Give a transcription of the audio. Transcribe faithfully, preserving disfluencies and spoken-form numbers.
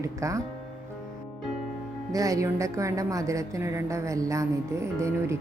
എടുക്കാം. ഇത് അരിയുണ്ടക്ക് വേണ്ട മധുരത്തിനിടേണ്ട വെല്ലമാണിത്. ഇതിന്.